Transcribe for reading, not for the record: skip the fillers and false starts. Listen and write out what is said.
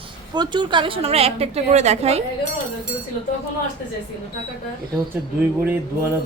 প্রচুর কালেকশন, আমরা একটা একটা করে দেখাই। 11,000 করে ছিল, তখনও আসতে চাইছিল টাকাটা। এটা হচ্ছে 2 ভরি 2 আনা।